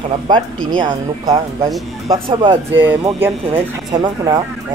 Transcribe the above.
Khana, but tini ang nukha hingke baksa ba je mo game thwngnai saimankha.